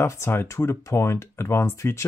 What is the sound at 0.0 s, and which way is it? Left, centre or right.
Speech, left.